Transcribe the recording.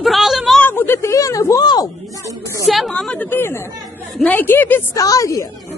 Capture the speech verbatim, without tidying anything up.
Брали маму дитини, вов! Це мама дитини. На якій підставі?